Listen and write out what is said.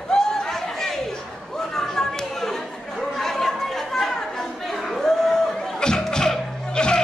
Uh, mamma mia!